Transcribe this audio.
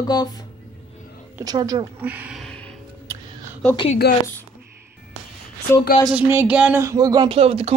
Off the charger. Okay, guys. So, guys, it's me again. We're gonna play with the.